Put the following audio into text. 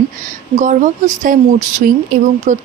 গর্ভাবস্থায় mood swing এবং।